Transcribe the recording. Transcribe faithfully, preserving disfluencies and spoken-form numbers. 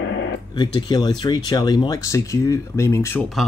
Victor Kilo three, Charlie Mike, C Q, beaming short path.